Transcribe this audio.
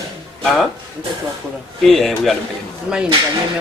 Han? N tɛ to a ko la. Ee, o y'ale kelen. N ma ɲininka ɲɛmɛ.